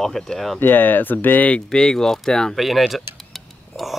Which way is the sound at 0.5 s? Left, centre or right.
Left.